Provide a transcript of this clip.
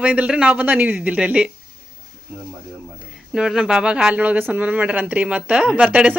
ಬಂದಿಲ್ರಿ, ನಾವು ಬಂದ ನೀವು ಇದ್ದಿಲ್ರಿ ಅಲ್ಲಿ. ನೋಡ್ರಿ, ನಮ್ಮ ಬಾಬಾಗ ಹಾಲಿನೊಳಗೆ ಸನ್ಮಾನ ಮಾಡ್ಯಾರಂತ್ರಿ ಮತ್ತು ಬರ್ತಡೇ.